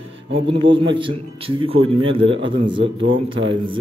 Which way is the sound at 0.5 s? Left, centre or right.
Right.